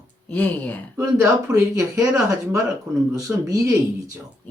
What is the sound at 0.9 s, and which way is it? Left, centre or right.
Speech, right.